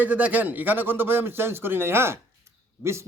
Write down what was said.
এই যে দেখেন, এখানে কিন্তু ভাই আমি চেঞ্জ করি নাই, হ্যাঁ।